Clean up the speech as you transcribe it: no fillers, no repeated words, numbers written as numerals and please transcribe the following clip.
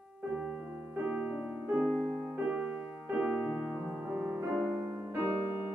(no speech)